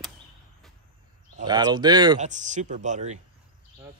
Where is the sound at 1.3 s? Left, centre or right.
Centre.